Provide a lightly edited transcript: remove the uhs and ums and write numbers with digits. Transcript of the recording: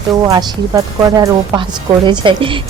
তো ও আশীর্বাদ করে আর ও পাস করে যায়।